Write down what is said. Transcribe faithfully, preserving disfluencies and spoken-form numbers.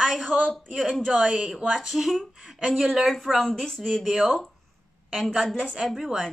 I hope you enjoy watching and you learn from this video. And God bless everyone.